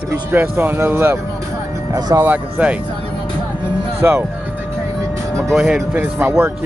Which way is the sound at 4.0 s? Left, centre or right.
Right.